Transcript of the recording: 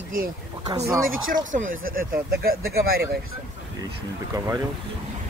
День. Ты уже на вечерок со мной договариваешься. Я еще не договаривался.